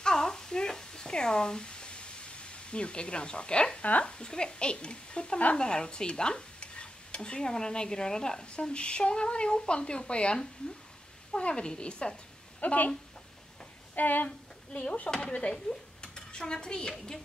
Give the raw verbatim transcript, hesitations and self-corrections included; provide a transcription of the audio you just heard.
Ja, nu ska jag mjuka grönsaker. Ja. Nu ska vi ha ägg. Puttar man Ja. det här åt sidan. Och så gör man en äggröra där. Sen tjongar man ihop alltihopa igen. Och häver i riset. Okej. Eh, Leo, tjongar du ett ägg? Tjonga tre ägg.